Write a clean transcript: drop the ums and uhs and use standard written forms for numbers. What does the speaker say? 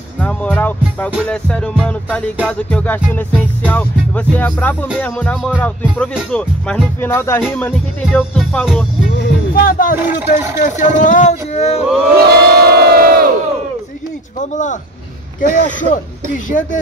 Na moral, bagulho é sério, mano, tá ligado que eu gasto no essencial. E você é brabo mesmo, na moral, tu improvisou, mas no final da rima ninguém entendeu o que tu falou. Faz barulho pra esse terceiro round! Seguinte, vamos lá. Quem achou que GB